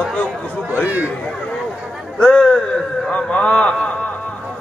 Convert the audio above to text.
તો એવું પૂછું ભાઈ, એ. હા.